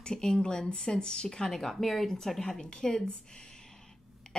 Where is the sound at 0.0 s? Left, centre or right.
Centre.